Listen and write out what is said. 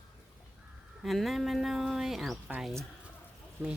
หันหน้ามาหน่อยเอาไป ไม่